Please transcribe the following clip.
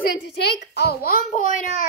To take a one-pointer.